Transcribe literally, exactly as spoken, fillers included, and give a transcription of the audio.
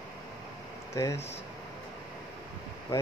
Tes.